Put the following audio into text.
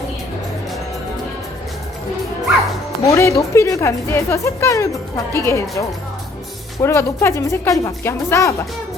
모래 높이를 감지해서 색깔을 바뀌게 해줘. 모래가 높아지면 색깔이 바뀌어. 한번 쌓아봐.